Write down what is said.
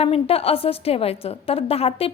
मिनटं असंच ठेवायचं. तर 10 ते